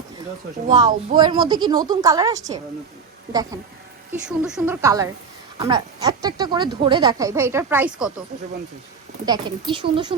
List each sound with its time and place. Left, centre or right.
0.7 s speech: centre
4.3 s speech: centre
9.2 s speech: centre